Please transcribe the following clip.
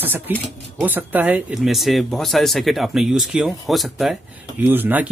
सबकी। हो सकता है इनमें से बहुत सारे सर्किट आपने यूज किए हो, हो सकता है यूज ना किए।